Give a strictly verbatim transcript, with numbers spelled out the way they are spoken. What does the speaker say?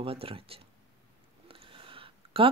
Квадрате. Как